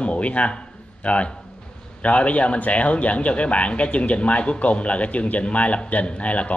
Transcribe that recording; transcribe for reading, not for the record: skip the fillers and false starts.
Mũi ha. Rồi bây giờ mình sẽ hướng dẫn cho các bạn cái chương trình may cuối cùng là cái chương trình may lập trình, hay là còn.